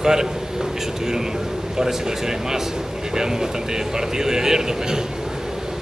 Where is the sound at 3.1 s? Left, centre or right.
Centre.